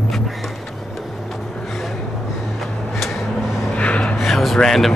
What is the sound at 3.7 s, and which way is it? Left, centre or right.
Gasp, centre.